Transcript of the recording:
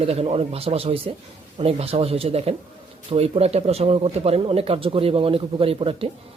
দেখেন অনেক ভাসা ভাসা হয়েছে, অনেক ভাসা ভাসা হয়েছে দেখেন। তো এই প্রোডাক্টটি আপনারা সংগ্রহ করতে পারেন, অনেক কার্যকরী এবং অনেক উপকারী এই প্রোডাক্টটি।